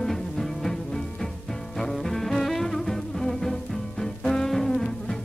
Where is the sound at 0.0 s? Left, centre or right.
Centre.